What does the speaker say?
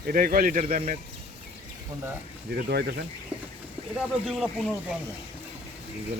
এটাই কয় লিটার দামের? কোনটা? যেটা দোয়াইতেছেন? এটা আপনার দুই বেলা 15 তো আমরা। দুই বেলা।